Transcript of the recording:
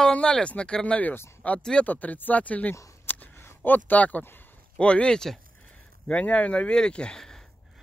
Анализ на коронавирус. Ответ отрицательный. Вот так вот. О, видите, гоняю на велике.